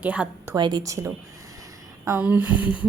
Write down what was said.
হাত ধোয়াই দিচ্ছিল।